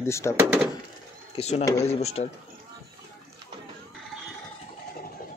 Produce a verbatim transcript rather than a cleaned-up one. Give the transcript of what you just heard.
Disturb কিছু না, হয়ে যাব স্টার্ট।